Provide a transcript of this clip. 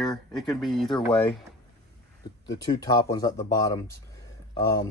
It can be either way. The two top ones, not the bottoms.